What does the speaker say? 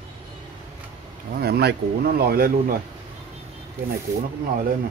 Đó, ngày hôm nay củ nó lòi lên luôn rồi. Cây này củ nó cũng lòi lên rồi.